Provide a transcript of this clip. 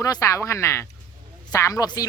เนาะสาวว่าหั่นน่ะ สามรอบสี่